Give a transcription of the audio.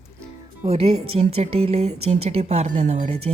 ഒരു ചീനച്ചട്ടി പാർന്നെന്ന പോലെ.